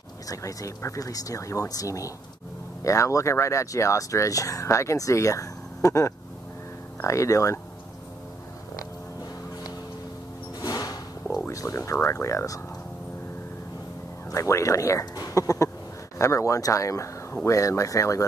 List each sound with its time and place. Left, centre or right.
0.3 s speech: left
10.6 s a sound: left
11.4 s a sound: left
12.1 s speech: left
14.3 s speech: left
16.2 s speech: left